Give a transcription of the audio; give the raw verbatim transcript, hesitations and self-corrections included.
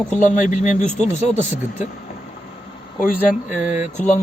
Kullanmayı bilmeyen bir usta olursa o da sıkıntı. O yüzden e, kullanma